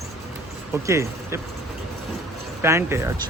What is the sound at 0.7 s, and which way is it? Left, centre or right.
Speech, centre.